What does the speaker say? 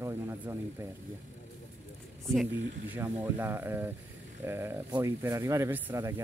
Però in una zona impervia. Quindi diciamo poi per arrivare per strada.